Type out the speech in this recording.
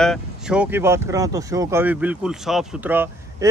Show की बात करा तो शो का भी बिल्कुल साफ सुथरा।